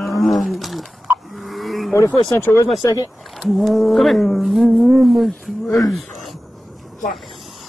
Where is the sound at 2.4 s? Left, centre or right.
Left.